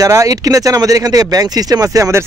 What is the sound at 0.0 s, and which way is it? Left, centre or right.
Speech, right.